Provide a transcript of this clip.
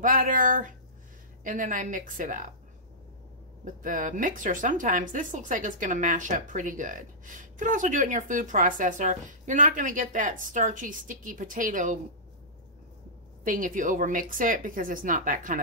Butter, and then I mix it up with the mixer. Sometimes this looks like it's going to mash up pretty good. You could also do it in your food processor. You're not going to get that starchy, sticky potato thing if you overmix it, because it's not that kind of